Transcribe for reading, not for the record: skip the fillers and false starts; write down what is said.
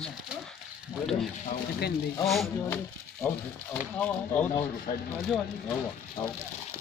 आओ आओ आओ आओ।